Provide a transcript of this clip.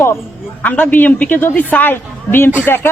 আমরা বিএনপিকে যদি চাই, বিএনপি দেখে।